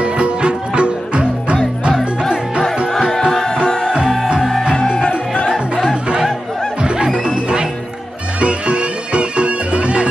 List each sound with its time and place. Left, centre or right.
0.0 s music: right
3.3 s music: centre
3.6 s music: left
6.8 s music: right